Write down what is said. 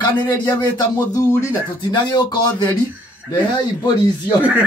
Kanĩrĩria wĩ ta mũthuri na tũtinagĩũka ũtheri. Rehei mbũri icio.